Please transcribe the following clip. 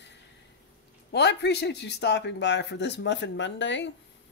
Well, I appreciate you stopping by for this Muffin Monday.